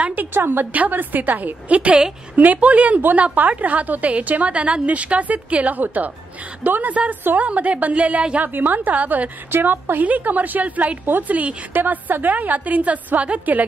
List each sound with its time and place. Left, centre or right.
0.1 s a woman's voice: right
8.4 s a woman's voice: right
9.5 s a woman's voice: right